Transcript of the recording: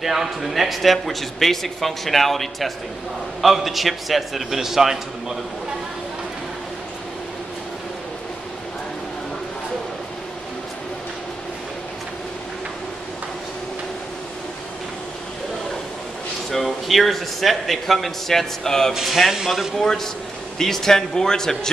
Down to the next step, which is basic functionality testing of the chipsets that have been assigned to the motherboard. So here is a set. They come in sets of 10 motherboards. These 10 boards have